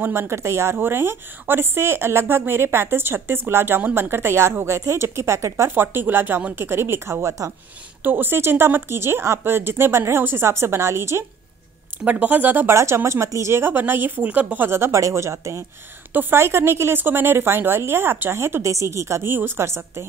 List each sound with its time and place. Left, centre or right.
0.0 s a woman's voice: right
5.8 s a woman's voice: right
8.0 s a woman's voice: right
12.0 s speech: right
12.7 s a woman's voice: right
15.0 s a woman's voice: right
16.1 s a woman's voice: right
18.4 s a woman's voice: right